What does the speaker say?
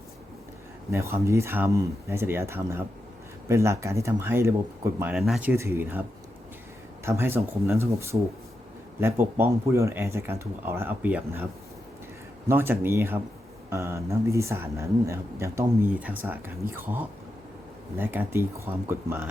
ในความยุติธรรมและจริยธรรมนะครับ เป็นหลักการที่ทำให้ระบบกฎหมายนั้นน่าเชื่อถือนะครับ ทำให้สังคมนั้นสงบสุข และปกป้องผู้ที่อ่อนแอจากการถูกเอารัดเอาเปรียบนะครับ นอกจากนี้ครับ นักนิติศาสตร์นั้นนะครับยังต้องมีทักษะการวิเคราะห์ และการตีความกฎหมาย